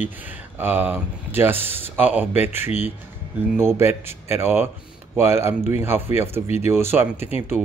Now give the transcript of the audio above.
just out of battery, no bat at all, while I'm doing halfway of the video. So I'm thinking to